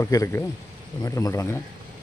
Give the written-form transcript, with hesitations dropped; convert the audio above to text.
Work இருக்குது, maintain பண்ணுறாங்க.